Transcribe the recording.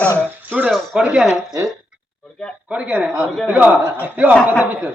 చూడు, కొడుకేనే. కొడుకేనే. ఇగో ఇగో కొత్త పిచ్చర్.